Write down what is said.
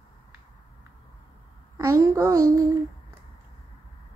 I'm going.